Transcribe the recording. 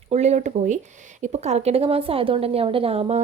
ഉള്ളിലോട്ട് പോയി. ഇപ്പോൾ കർക്കിടക മാസം ആയതുകൊണ്ട് തന്നെ അവിടെ രാമ